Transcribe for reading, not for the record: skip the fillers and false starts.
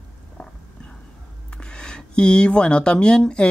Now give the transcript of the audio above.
Y bueno, también